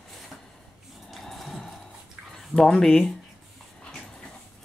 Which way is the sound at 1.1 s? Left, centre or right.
Centre.